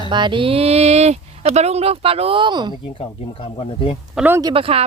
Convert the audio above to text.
บายดีเออปลาลุงดูปลาลุง ไปกินข้าวกินคำก่อนนะที ปลาลุงกินปลาคาม